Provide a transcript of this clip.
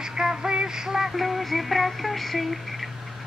Вышла лужи просушить.